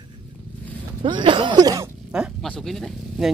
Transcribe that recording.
Hah? Masuk ini teh.